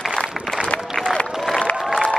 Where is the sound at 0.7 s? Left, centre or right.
Left.